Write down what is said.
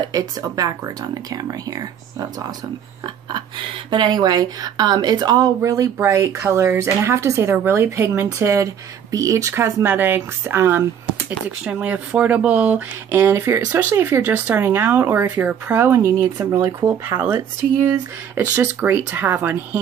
It's backwards on the camera here. That's awesome. But anyway, it's all really bright colors, and I have to say they're really pigmented. BHCosmetics, it's extremely affordable, and if you're, especially if you're just starting out or if you're a pro and you need some really cool palettes to use, it's just great to have on